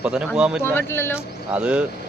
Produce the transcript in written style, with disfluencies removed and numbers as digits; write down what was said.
ഇപ്പൊ തന്നെ പോകാൻ പറ്റില്ല. പറ്റില്ലല്ലോ. അത്.